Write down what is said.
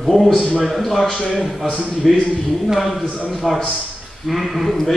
Wo muss ich meinen Antrag stellen? Was sind die wesentlichen Inhalte des Antrags? Und